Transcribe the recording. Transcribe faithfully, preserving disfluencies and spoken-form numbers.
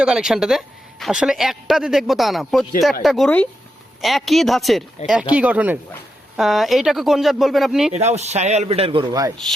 কালেকশনটাতে আসলে একটাতে দেখবো তা না, প্রত্যেকটা গরুই একই ধাঁচের, একই গঠনের। আহ, এইটাকে কোন জাত বলবেন আপনি? এটাও শাহিওয়াল ব্রিডের গরু ভাই।